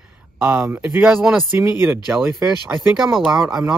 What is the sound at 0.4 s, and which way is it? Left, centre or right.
Speech, centre.